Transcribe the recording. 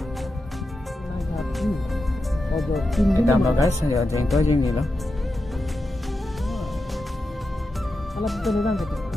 Kedam lo guys, ya jeng to jeng ni lo.